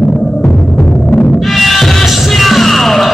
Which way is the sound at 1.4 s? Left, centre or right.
Centre.